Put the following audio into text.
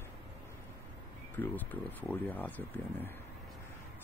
Pyrus pyrifolia, Asiabirne.